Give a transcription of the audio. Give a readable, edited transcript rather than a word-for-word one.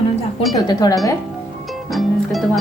म्हणून झाकून ठेवते थोडा वेळ आणि नंतर तुम्हाला.